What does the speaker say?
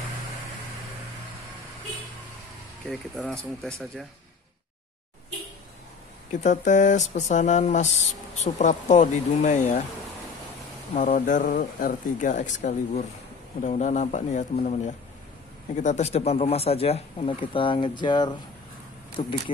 Oke, kita langsung tes saja. Kita tes pesanan Mas Suprapto di Dumai ya. Marauder R3 Excalibur. Mudah-mudahan nampak nih ya teman-teman ya. Ini kita tes depan rumah saja karena kita ngejar untuk dikirim.